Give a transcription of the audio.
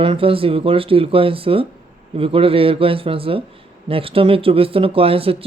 Friends, ఇవి కూడా steel coins, ఇవి కూడా rare coins friends. Next మీకు చూపిస్తున్న కాయిన్స్ వచ్చి.